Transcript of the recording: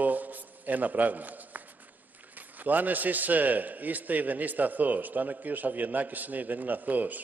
Ένα πράγμα. Το αν εσείς είστε ή δεν είστε αθώος, το αν ο κύριος Αυγενάκης είναι ή δεν είναι αθώος,